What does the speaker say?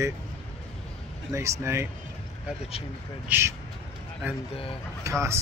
Nice night at the Chain Bridge and the castle.